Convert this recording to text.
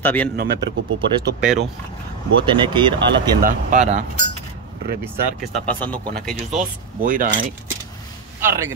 Está bien, no me preocupo por esto, pero voy a tener que ir a la tienda para revisar qué está pasando con aquellos dos. Voy a ir ahí a regresar.